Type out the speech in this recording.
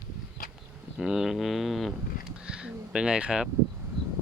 เป็นไงครับ?